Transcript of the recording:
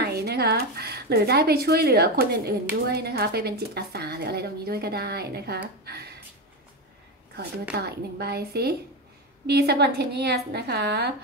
นะคะ หรือได้ไปช่วยเหลือคนอื่นๆด้วยนะคะ ไปเป็นจิตอาสาหรืออะไรตรงนี้ด้วยก็ได้นะคะ ขอดูต่ออีกหนึ่งใบสิ Be spontaneous นะคะ